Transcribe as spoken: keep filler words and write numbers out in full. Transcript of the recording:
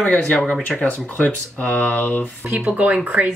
Anyway, guys, yeah, we're gonna be checking out some clips of people going crazy.